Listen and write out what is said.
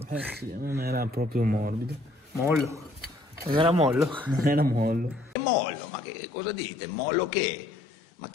Sì, non era proprio morbido. Mollo. Non era mollo. Non era mollo. Mollo, ma che cosa dite? Mollo che? Ma